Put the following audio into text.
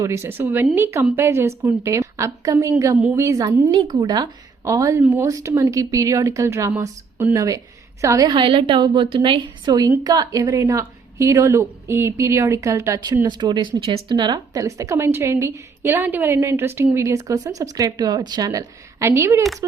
Stories. So ఇవన్నీ compare చేసుకుంటే upcoming movies అన్నీ కూడా ఆల్మోస్ట్ మనకి పీరియాడికల్ డ్రామాస్ ఉన్నవే. సో అవే హైలైట్ అవ్వబోతున్నాయి. సో ఇంకా ఎవరైనా హీరోలు ఈ పీరియాడికల్ టచ్ ఉన్న స్టోరీస్ని చేస్తున్నారా? తెలిస్తే కమెంట్ చేయండి. ఇలాంటి మరెన్నో ఇంట్రెస్టింగ్ వీడియోస్ కోసం subscribe to our channel. And ఈ వీడియో.